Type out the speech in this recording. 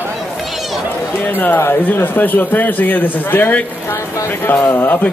Again, he's doing a special appearance again. This is Derek, up in.